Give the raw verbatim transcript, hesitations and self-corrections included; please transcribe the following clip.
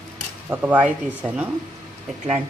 ఒక వాయి తీసాను. ఇట్లాంటి.